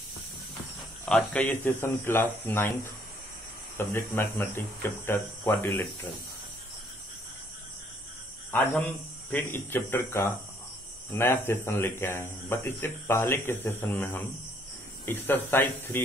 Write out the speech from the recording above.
आज का ये session class 9th subject mathematics chapter quadrilateral. आज हम फिर इस चैप्टर का नया सेशन लेके आए हैं, बट इससे पहले के सेशन में हम एक्सरसाइज 3।